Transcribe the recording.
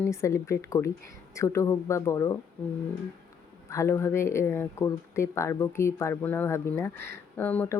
Celebrate করি, ছোট হোক বা বড়, ভালোভাবে করতে পারবো কি পারবো না ভাবি না, মোটামুটি।